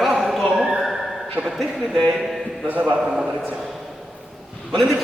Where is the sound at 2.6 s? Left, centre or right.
Right.